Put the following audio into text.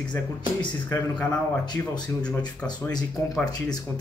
Se quiser curtir, se inscreve no canal, ativa o sino de notificações e compartilha esse conteúdo.